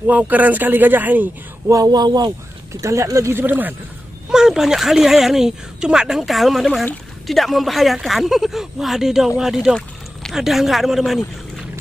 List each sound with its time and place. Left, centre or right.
0.0 s speech: right
1.7 s speech: right
2.7 s speech: right
3.3 s speech: right
4.3 s speech: centre